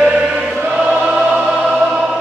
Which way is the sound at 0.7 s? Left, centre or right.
Centre.